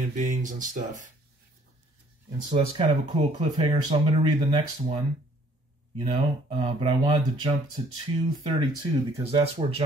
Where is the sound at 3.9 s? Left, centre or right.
Centre.